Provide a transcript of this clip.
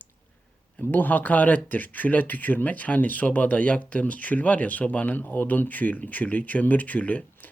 Bu hakarettir. Küle tükürmek. Hani sobada yaktığımız kül var ya, sobanın odun külü, kömür külü.